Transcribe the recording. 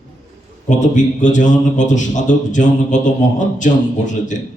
কত বিজ্ঞজন, কত সাধকজন, কত মহজ্জন বসেছেন।